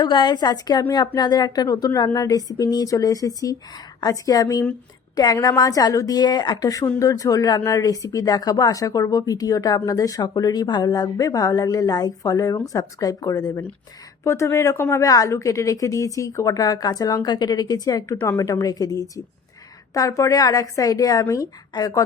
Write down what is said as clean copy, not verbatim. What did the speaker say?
Hello guys, আজকে আমি আপনাদের একটা নতুন রান্নার রেসিপি নিয়ে চলে এসেছি। আজকে আমি ট্যাংরা মাছ আলু দিয়ে একটা সুন্দর ঝোল রান্নার রেসিপি দেখাবো। আশা করব ভিডিওটা আপনাদের সকলেরই ভালো লাগবে। ভালো লাগলে লাইক, ফলো এবং সাবস্ক্রাইব করে দেবেন। প্রথমে এরকমভাবে আলু কেটে রেখে দিয়েছি, কটা কাঁচা লঙ্কা কেটে রেখেছি আর একটু টমেটো রেখে দিয়েছি। তারপরে আর এক সাইডে আমি